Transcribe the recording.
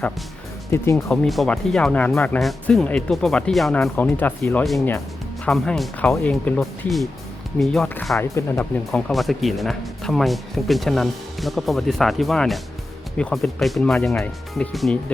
ครับ จริงๆ เขามีประวัติที่ยาวนานมากนะฮะ ซึ่งไอตัวประวัติที่ยาวนานของ Ninja 400 เองเนี่ยทำให้เขาเองเป็นรถที่มียอดขายเป็นอันดับหนึ่งของคาวาซากิเลยนะทำไมถึงเป็นเช่นนั้น แล้วก็ประวัติศาสตร์ที่ว่าเนี่ย มีความเป็นไปเป็นมายังไง ในคลิปนี้